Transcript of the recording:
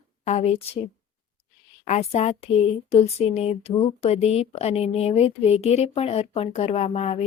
આવે છે. આ સાથે તુલસીને ધૂપ, દીપ અને નૈવેદ્ય વગેરે પણ અર્પણ કરવામાં આવે.